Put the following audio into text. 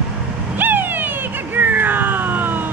Yay, good girl.